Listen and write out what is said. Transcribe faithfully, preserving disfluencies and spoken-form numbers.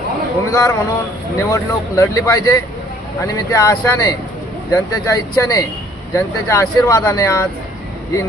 उमेदवार म्हणून निवडणूक लढली पाहिजे आणि मी त्या आशाने, जनतेच्या इच्छेने, जनतेच्या आशीर्वादाने आज ही.